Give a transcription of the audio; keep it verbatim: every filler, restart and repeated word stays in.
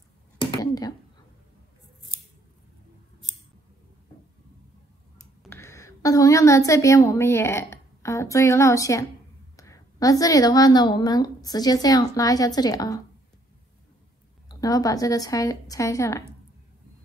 剪掉。那同样的，这边我们也啊、呃、做一个绕线。那这里的话呢，我们直接这样拉一下这里啊，然后把这个拆拆下来。